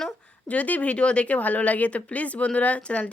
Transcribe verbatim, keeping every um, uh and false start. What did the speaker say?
যদি ভিডিও দেখে ভালো লাগে তো প্লিজ বন্ধুরা চ্যানেলটি।